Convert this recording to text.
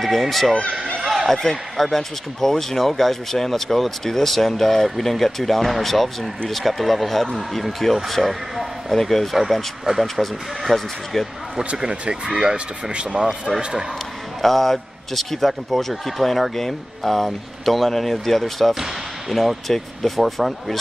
The game. So I think our bench was composed, you know, guys were saying, let's go, let's do this, and we didn't get too down on ourselves, and we just kept a level head and even keel. So I think it was our bench presence was good. What's it going to take for you guys to finish them off Thursday? Just keep that composure, keep playing our game. Don't let any of the other stuff, you know, take the forefront. We just